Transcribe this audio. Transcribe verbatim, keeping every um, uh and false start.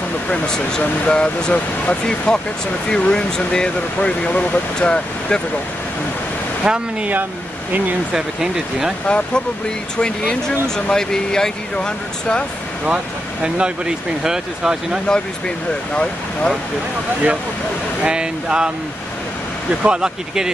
From the premises, and uh, there's a, a few pockets and a few rooms in there that are proving a little bit uh, difficult. How many um, engines have attended, do you know? Uh, probably twenty engines and maybe eighty to a hundred staff. Right, and nobody's been hurt as far as you know? Nobody's been hurt, no. No. Right, yeah. And um, you're quite lucky to get